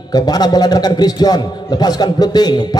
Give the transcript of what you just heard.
Kepada bola rekan Christian, lepaskan floating.